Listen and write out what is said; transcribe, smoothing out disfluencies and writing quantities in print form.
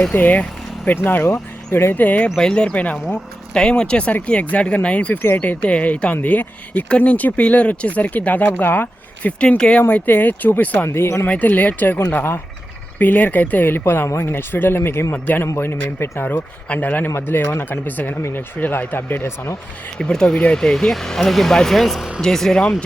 అయితే పెట్టినారు. ఇక్కడైతే బయలుదేరిపోయినాము. టైం వచ్చేసరికి ఎగ్జాక్ట్గా 9:58 అయితే అవుతుంది. ఇక్కడ నుంచి పీలేరు వచ్చేసరికి దాదాపుగా 15 km అయితే చూపిస్తుంది. మనమైతే లేట్ చేయకుండా పీలేరుకి అయితే వెళ్ళిపోదాము. ఇంక నెక్స్ట్ వీడియోలో మీకు ఏం మధ్యాహ్నం పోయిన ఏం పెట్టినారు అండ్ అలానే మధ్యలో ఏమన్నా కనిపిస్తే కనుక మీకు నెక్స్ట్ వీడియోలో అయితే అప్డేట్ చేస్తాను. ఇప్పటితో వీడియో అయితే ఇది. అందరికీ బాయ్ ఫ్రెండ్స్, జై శ్రీరామ్.